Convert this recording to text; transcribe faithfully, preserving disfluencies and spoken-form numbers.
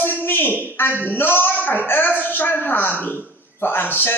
With me, and naught on earth shall harm me, for I'm sheltered.